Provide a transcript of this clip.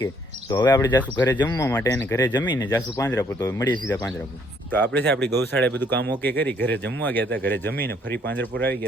તો હવે આપણે જાશું ઘરે જમવા માટે અને ઘરે જમીને જાશું પાંજરાપુર. તો હવે મળીએ સીધા પાંજરાપુર. તો આપણે છે આપણી ગૌશાળાએ બધું કામ ઓકે કરી ઘરે જમવા ગયા હતા. ઘરે જમીને ફરી પાંજરાપુર આવી ગયા.